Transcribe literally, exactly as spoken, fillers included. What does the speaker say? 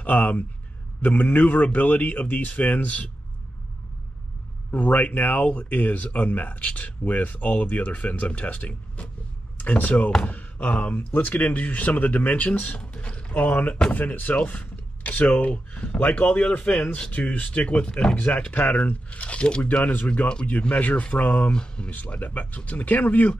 Um, the maneuverability of these fins right now is unmatched with all of the other fins I'm testing. And so um, let's get into some of the dimensions on the fin itself. So like all the other fins, to stick with an exact pattern, what we've done is we've got, you measure from, let me slide that back so it's in the camera view.